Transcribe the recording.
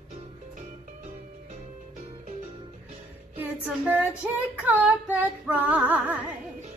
It's a magic carpet ride.